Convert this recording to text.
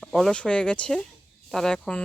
অলস হয়ে গেছে, তারা এখন।